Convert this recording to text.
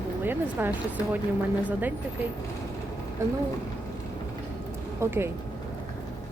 Було. Я не знаю, що сьогодні у мене за день такий. Ну, окей.